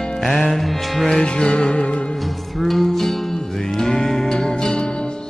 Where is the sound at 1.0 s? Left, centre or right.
Left.